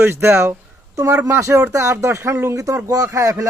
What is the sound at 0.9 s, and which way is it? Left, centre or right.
Speech, right.